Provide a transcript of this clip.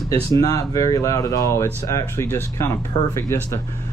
It's not very loud at all. It's actually just kind of perfect just to